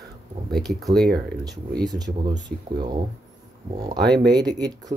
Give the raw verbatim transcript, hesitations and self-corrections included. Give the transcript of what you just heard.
뭐 make it clear 이런 식으로 it을 집어넣을 수 있고요. 뭐 I made it clear.